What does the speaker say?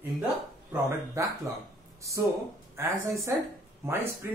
in the product backlog. So as I said, my sprint